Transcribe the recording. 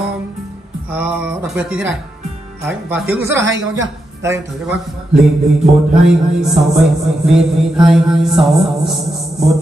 Đặc biệt như thế này. Đấy, và tiếng rất là hay các bác nhá. Đây em thử cho các bác. Lên 1 2 6 7 lên 2 6 1.